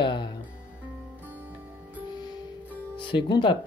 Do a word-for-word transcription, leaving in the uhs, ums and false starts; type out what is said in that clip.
Segunda.